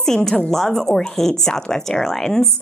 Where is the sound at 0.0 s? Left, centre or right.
Centre.